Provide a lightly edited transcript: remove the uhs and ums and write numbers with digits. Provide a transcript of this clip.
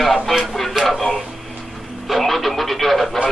Après président na bango. Donc mbote mbote to ya bato.